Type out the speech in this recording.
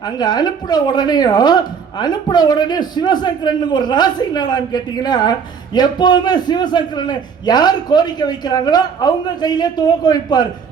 அங்கே அனுப்பின உடனே சிவசங்கரனுக்கு ஒரு ராசி என்னடான்னு கேட்டிங்கன்னா, எப்போவுமே சிவசங்கரனை யார் கோரிக்கை வைக்கிறாங்களோ அவங்க கையிலே துவக்க வைப்பார்.